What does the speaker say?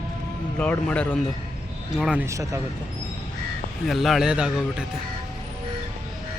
Load ಮಾಡ್ಯಾರ ಒಂದು, ನೋಡೋಣ ಎಷ್ಟೊತ್ತಾಗುತ್ತೆ. ಎಲ್ಲ ಹಳೇದಾಗೋಗ್ಬಿಟ್ಟೈತೆ.